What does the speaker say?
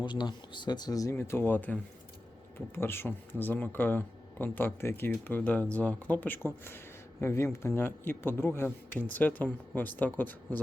Можна все це зімітувати. По-перше, замикаю контакти, які відповідають за кнопочку ввімкнення, і по-друге, пінцетом ось так от.